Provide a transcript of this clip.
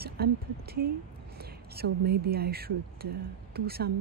Empty, so maybe I should do some.